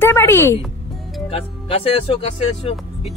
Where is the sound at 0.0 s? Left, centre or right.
Centre.